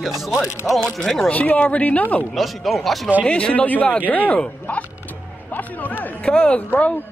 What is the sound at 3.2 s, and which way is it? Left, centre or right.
Speech, centre.